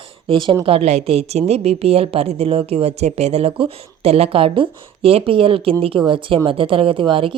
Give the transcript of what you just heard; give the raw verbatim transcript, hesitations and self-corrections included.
Ration కార్డులు అయితే ఇచ్చింది. బీపీఎల్ పరిధిలోకి వచ్చే పేదలకు తెల్ల కార్డు, ఏపీఎల్ కిందికి వచ్చే మధ్యతరగతి వారికి.